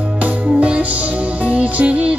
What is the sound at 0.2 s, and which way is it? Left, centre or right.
Music, right.